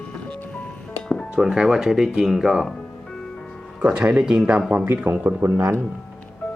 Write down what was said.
ส่วนใครว่าใช้ได้จริงก็ใช้ได้จริงตามความคิดของคนคนนั้น